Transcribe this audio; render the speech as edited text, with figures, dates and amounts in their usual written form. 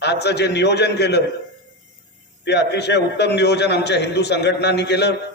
आजचं जे नियोजन केलं ते अतिशय उत्तम नियोजन आमच्या हिंदू संघटनांनी केलं.